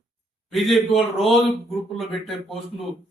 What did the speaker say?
BJP వాళ్ళు రోజు గ్రూపుల్లో పెట్టే పోస్టులు.